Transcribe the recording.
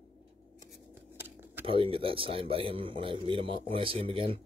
Probably can get that signed by him when I meet him, when I see him again.